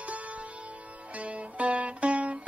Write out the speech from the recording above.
(no speech)